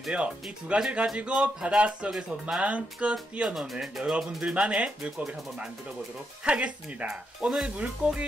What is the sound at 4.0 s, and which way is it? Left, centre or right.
Speech, centre.